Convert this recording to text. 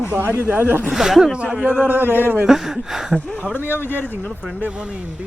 ഭാഗ്യം, ഞാൻ ഭാഗ്യം നേരെ പോയത്. അവിടെ ഞാൻ വിചാരിച്ചു നിങ്ങൾ ഫ്രണ്ട് പോകുന്ന എന്ത്.